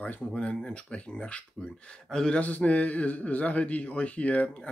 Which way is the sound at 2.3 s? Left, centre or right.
Left.